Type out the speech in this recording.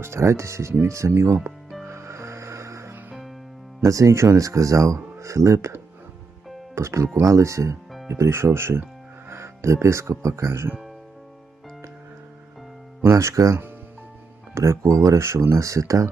Постарайтеся, зніміть самі обув. На це нічого не сказав Филип, поспілкувалися і, прийшовши до єпископа, каже: монашка, про яку говорить, що вона свята,